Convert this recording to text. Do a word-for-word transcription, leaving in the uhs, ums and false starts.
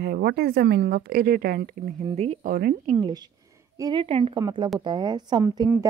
What is the meaning of irritant in Hindi और in English? Irritant का मतलब होता है समथिंग।